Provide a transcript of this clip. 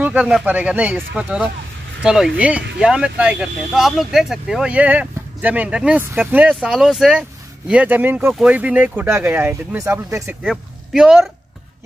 करना पड़ेगा। नहीं इसको चलो चलो ये यहाँ में ट्राई करते हैं। तो आप लोग देख सकते हो ये है जमीन, that means कितने सालों से ये जमीन को कोई भी नहीं खुदा गया है। That means आप लोग देख सकते हो प्योर।